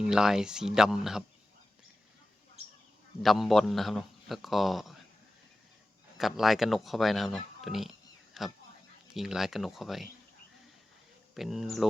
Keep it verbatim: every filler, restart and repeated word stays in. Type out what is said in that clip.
ลายสีดำนะครับ ดำบอลนะครับเนาะแล้วก็ กัดลายกระหนกเข้าไปนะครับเนาะตัวนี้ครับ ยิงลายกระหนกเข้าไป เป็นโล